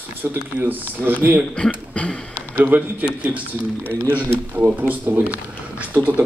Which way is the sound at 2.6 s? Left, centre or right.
Right.